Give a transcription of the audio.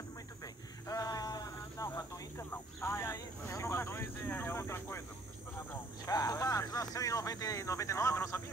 Muito bem. Ah, não, mas do Inter não. Ah, e aí, 5-2 é outra coisa. Tá bom. Tu nasceu em 90, 99, não sabia?